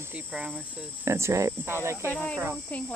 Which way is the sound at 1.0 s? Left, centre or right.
Right.